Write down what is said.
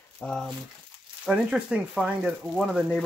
An interesting find at one of the neighbor.